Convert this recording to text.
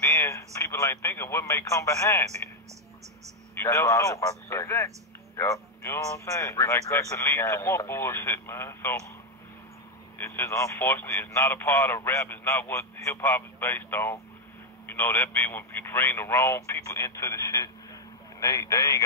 Then people ain't thinking what may come behind it. You never That's what I was know. about to say. Exactly. Yep. You know what I'm saying? Like, that could lead to more bullshit, man. So it's just unfortunate. It's not a part of rap. It's not what hip hop is based on. You know, that be when you bring the wrong people into the shit, and they ain't